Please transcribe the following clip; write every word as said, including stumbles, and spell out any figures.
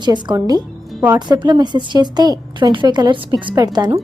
చేసుకోండి. వాట్సాప్లో మెసేజ్ చేస్తే twenty five colours pics పెడతాను.